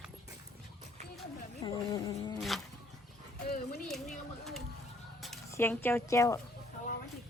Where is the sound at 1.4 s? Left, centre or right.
Centre.